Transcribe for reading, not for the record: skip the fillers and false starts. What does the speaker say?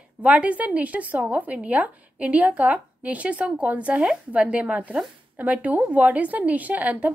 What is the national song of India? India का national song कौन सा है? Vande Mataram. Number 2, what is the national anthem